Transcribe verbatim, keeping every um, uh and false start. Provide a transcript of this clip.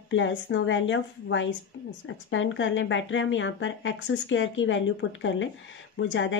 Plus now value of y expand कर लें, better है हम यहाँ पर एक्स स्क्वायर की वैल्यू पुट कर लें, वो ज़्यादा।